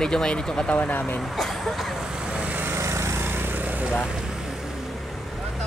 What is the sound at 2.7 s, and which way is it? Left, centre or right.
Lawn mower, right.